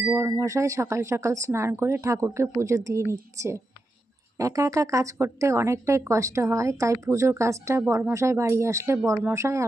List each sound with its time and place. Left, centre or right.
0.2 s speech: right